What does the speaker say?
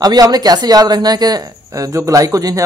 अभी आपने कैसे याद रखना है कि जो ग्लाइकोजन है।